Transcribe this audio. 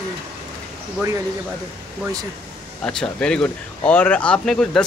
बोरीवली के बाद है, बोईसर। अच्छा, वेरी गुड। और आपने कुछ 10